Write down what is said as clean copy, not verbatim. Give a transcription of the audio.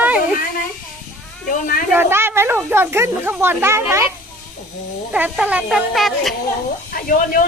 โยนไม้ไหม โยนไม้ โยนได้ไหมลูกโยนขึ้นข้างบนได้ไหม โอ้โห แต่แต่แต่แต่ โอ้โหอ่ะโยนโยน